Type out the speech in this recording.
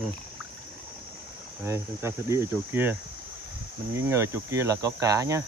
Đây, chúng ta sẽ đi ở chỗ kia. Mình nghi ngờ chỗ kia là có cá nhá.